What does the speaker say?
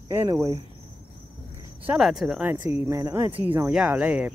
Anyway, shout out to the auntie, man. The aunties on y'all ass.